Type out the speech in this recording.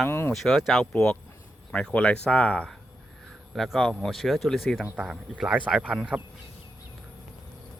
ทั้งหัวเชื้อจาวปลวก ไมโครไลซ่า แล้วก็หัวเชื้อจุลินทรีย์ต่างๆ อีกหลายสายพันธุ์ครับ